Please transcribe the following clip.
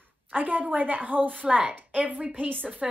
I gave away that whole flat, every piece of furniture.